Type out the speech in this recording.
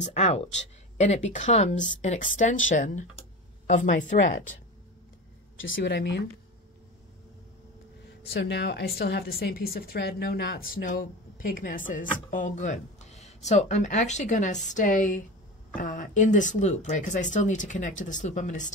Out, and it becomes an extension of my thread. Do you see what I mean? So now I still have the same piece of thread, no knots, no pig messes, all good. So I'm actually going to stay in this loop, right? Because I still need to connect to this loop. I'm going to